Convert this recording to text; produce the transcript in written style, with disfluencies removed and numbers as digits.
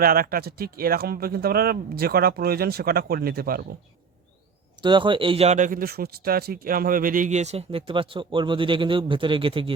আর একটা আছে, ঠিক এরকমভাবে কিন্তু আমরা যে কটা প্রয়োজন সে কটা করে নিতে পারবো। তো দেখো এই জায়গাটা কিন্তু সূচটা ঠিক এরকমভাবে বেরিয়ে গিয়েছে, দেখতে পাচ্ছ, ওর মধ্যে দিয়ে কিন্তু ভেতরে গেঁথে গিয়েছে।